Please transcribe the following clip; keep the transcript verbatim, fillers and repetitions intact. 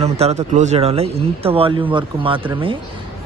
మనం తర్వాత క్లోజ్ చేయడం వల్ల ఇంత వాల్యూమ్ వరకు మాత్రమే.